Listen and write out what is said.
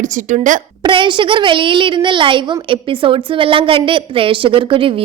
അടിച്ചിട്ടുണ്ട്. പ്രേക്ഷകർ വെളിയിലിരുന്ന് ലൈവും എപ്പിസോഡ്സും എല്ലാം കണ്ട് പ്രേക്ഷകർക്കൊരു